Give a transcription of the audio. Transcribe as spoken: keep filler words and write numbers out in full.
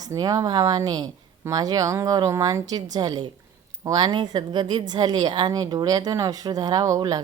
स्नेहभावाने माझे अंग रोमांचित झाले. वाणी सद्गदित झाली आणि डोळ्यातून अश्रुधारा वाहू लागल्या.